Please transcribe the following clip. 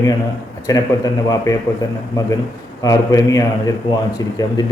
പ്രേമിയാണ്. അച്ഛനെപ്പോലെ തന്നെ വാപ്പയെപ്പോലെ തന്നെ മകനും കാർ പ്രേമിയാണ്, ചിലപ്പോൾ വാങ്ങിച്ചിരിക്കാം. ഇതിന്റെ.